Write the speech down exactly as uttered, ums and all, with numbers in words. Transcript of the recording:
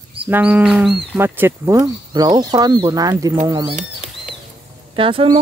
Nang masjid bu, blauw groen bu nanti mau ngomong. Dasar mau.